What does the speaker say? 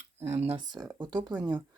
В нас отоплення.